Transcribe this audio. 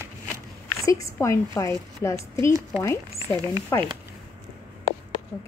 6.5 plus 3.75. Okay.